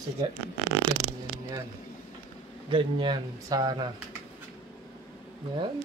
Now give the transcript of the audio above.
Sige, ganyan yan. Ganyan sana. Yan.